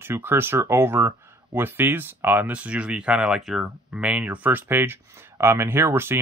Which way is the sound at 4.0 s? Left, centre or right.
Centre.